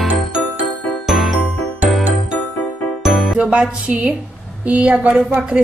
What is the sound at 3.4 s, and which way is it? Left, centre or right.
Music, right.